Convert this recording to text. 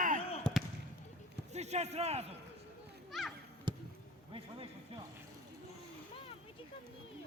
Сейчас сразу! Вийшло, вийшло, все. Мам, иди ко мне.